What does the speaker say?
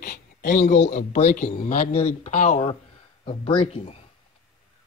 Angle of braking, magnetic power of braking.